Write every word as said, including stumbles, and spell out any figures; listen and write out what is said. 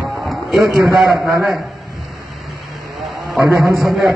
एक किरदार अपनाना है और वो हम सबने।